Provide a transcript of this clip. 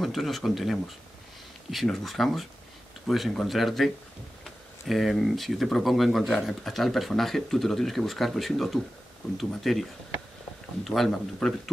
Entonces nos contenemos. Y si nos buscamos, tú puedes encontrarte, si yo te propongo encontrar a tal personaje, tú te lo tienes que buscar, pero siendo tú, con tu materia, con tu alma, con tu propio, tú.